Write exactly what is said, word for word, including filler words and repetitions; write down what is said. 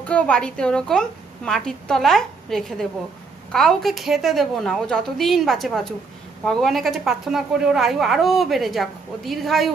ওকেও বাড়িতে ওরকম মাটির তলায় রেখে দেবো, কাউকে খেতে দেবো না। ও যতদিন বাঁচে বাঁচুক, ভগবানের কাছে প্রার্থনা করে ওর আয়ু আরও বেড়ে যাক, ও দীর্ঘায়ু।